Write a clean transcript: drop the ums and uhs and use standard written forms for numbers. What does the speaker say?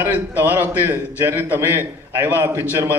તમારા વખતે જ્યારે તમે આવ્યા આ પિક્ચરમાં.